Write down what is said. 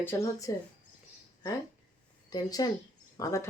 Tension হচ্ছে? হ্যাঁ, tension মাথা।